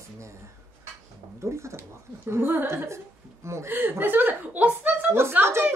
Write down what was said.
ね、戻り方がわかんない。もうね、ほら。すいません、押すとちょっと画面。